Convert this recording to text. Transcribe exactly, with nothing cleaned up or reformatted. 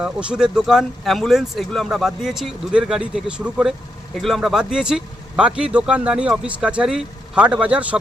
ওষুধের দোকান, অ্যাম্বুলেন্স, এগুলো আমরা বাদ দিয়েছি। দুধের গাড়ি থেকে শুরু করে এগুলো আমরা বাদ দিয়েছি। বাকি দোকানদানি, অফিস কাছারি, হাট বাজার সব।